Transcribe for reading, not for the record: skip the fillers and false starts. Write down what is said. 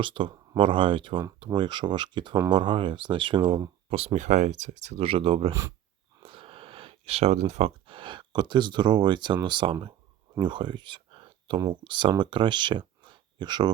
Просто моргають вам. Тому якщо ваш кіт вам моргає, значить, він вам посміхається, і це дуже добре. І ще один факт. Коти здороваються носами, нюхаються. Тому саме краще, якщо ви